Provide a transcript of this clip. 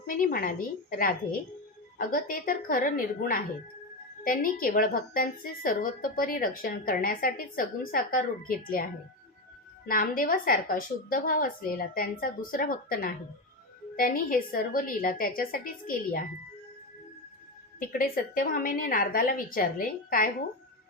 रुक्मिणी म्हणाली, राधे, अगं ते तर खरं निर्गुण आहेत. त्यांनी केवळ भक्तांचे सर्वतोपरी रक्षण करण्यासाठीच सगुण साकार रूप घेतले आहे. नामदेवासारखा शुद्ध भाव असलेला त्यांचा दुसरा भक्त नाही. त्यांनी हे सर्व लीला त्याच्यासाठीच केली आहे. तिकडे सत्यभामेने नारदाला विचारले, काय हो?